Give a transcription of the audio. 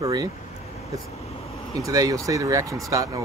In into there, you'll see the reaction starting to